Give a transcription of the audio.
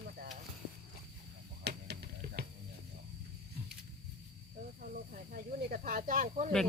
เออเขารถหายพายุนี่ก็ทาจ้างคน